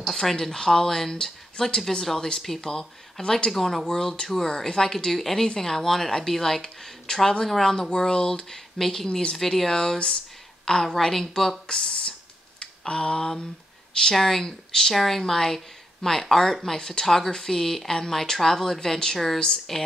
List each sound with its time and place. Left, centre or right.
0.0 s speech: centre
3.8 s speech: centre
11.6 s a sound: left
14.1 s speech: centre